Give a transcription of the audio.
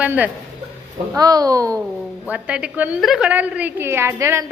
ಬಂದು ಓ ಒತ್ತಟಿ ಕುಂದ್ರ ಕೊಡಲ್ರಿ ಈಕಿ ಅಡ್ಡಾಡಂತ.